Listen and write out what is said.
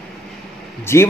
जीवन।